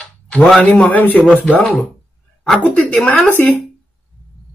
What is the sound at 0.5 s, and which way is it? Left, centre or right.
Speech, left.